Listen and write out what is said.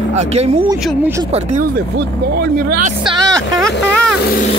Aquí hay muchos, muchos partidos de fútbol, mi raza.